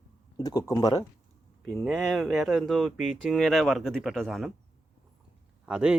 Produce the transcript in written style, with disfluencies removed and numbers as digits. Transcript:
ഇത് കുക്കുംബർ. പിന്നെ വേറെ എന്തോ പീച്ചിങ്ങയുടെ വർഗത്തിൽപ്പെട്ട സാധനം. അത്.